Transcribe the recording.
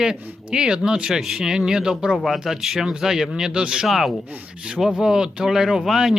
I jednocześnie nie doprowadzać się wzajemnie do szału. Słowo tolerowanie.